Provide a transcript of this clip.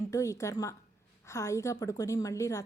ఏంటో ఈ కర్మ. హాయిగా పడుకొని మళ్ళీ.